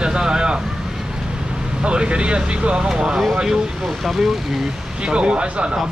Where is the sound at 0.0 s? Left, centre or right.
Right.